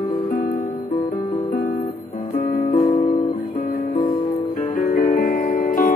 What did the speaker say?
(no speech)